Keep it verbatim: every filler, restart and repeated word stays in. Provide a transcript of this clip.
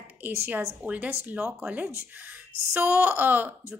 Asia's oldest law college. So uh, जो।